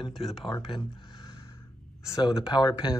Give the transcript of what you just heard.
Through the power pin. So the power pin.